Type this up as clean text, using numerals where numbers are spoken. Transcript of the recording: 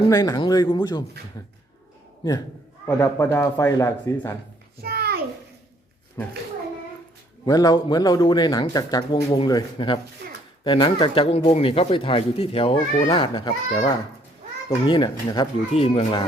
ในหนังเลยคุณผู้ชม เนี่ยประดับประดาไฟหลากสีสัน ใช่ เนี่ย เหมือนเราดูในหนังจักรจักรวงวงเลยนะครับ แต่หนังจักรจักรวงวงนี่เขาไปถ่ายอยู่ที่แถวโคราชนะครับ แต่ว่า ตรงนี้เนี่ยนะครับอยู่ที่เมืองลาว